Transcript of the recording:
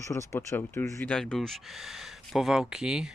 Już rozpoczęły, to już widać, bo już powałki.